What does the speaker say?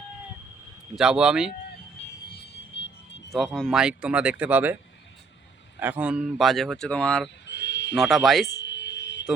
যাব আমি, তখন মাইক তোমরা দেখতে পাবে। এখন বাজে হচ্ছে তোমার 9টা 22। তো।